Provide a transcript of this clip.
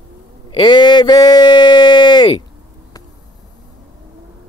Evie!